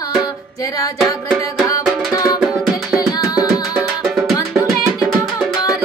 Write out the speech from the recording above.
జరా జాగ్రత్తగా ఉందాము చెల్లెలా. మందులేని మహమ్మారి.